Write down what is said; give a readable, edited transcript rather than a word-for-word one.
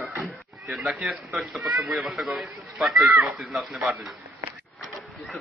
Jednak jest ktoś, kto potrzebuje waszego wsparcia i pomocy znacznie bardziej. Jest to